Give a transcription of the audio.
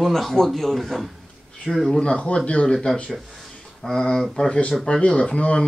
Луноход делали там. Все, луноход делали там все. Профессор Павилов, но он